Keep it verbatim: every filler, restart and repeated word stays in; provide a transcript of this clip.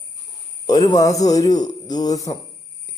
ഒരു മാസം ഒരു ദിവസം.